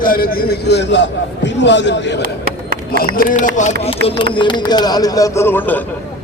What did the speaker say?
നിയമിക്കുക എന്ന പിൻവാതിൽ നിയമനം. മന്ത്രിയുടെ പാർട്ടിക്കൊന്നും നിയമിക്കാൻ ആളില്ലാത്തത് കൊണ്ട്.